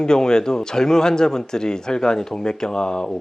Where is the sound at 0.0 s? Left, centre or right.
Left.